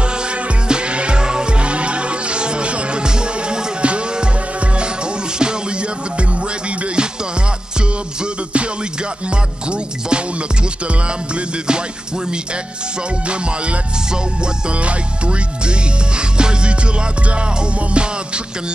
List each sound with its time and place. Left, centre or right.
0.0 s music: right
13.3 s music: right